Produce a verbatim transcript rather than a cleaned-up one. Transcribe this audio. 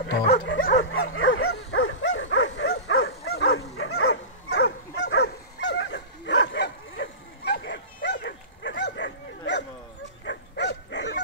Tart.